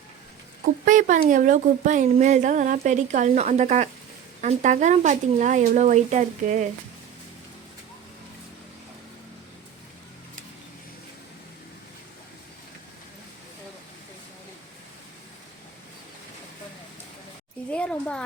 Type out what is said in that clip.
குப்பையை பாருங்கள், எவ்வளோ குப்பை. இனிமேல் தான் அதெல்லாம் பெருக்கி அள்ளணும். அந்த தகரம் பார்த்தீங்களா எவ்வளோ ஒயிட்டாக இருக்குது. இதே ரொம்ப.